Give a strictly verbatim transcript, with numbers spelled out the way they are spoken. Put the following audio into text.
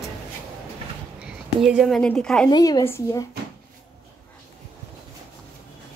ये जो मैंने दिखाया ना, ये वैसी है।